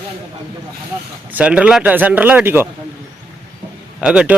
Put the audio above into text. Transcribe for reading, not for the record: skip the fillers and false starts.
സെൻട്രലാ കെട്ടിക്കോ. അത് കെട്ടി.